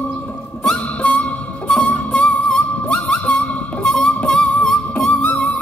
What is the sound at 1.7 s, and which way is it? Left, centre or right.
Music, left.